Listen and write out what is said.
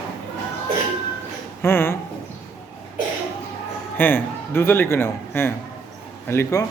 হ্যাঁ, দ্রুত লিখে নাও। হ্যাঁ, লিখো।